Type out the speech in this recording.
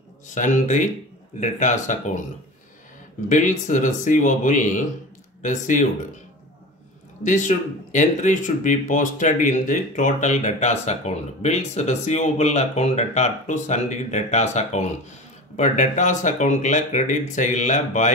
Sundry debtors account. Bills receivable received. This entry should be posted in the total debtors account. Bills receivable account debtor to sundry debtors account. இப்போ debtors அக்கௌண்ட்டில் credit சைடில் by.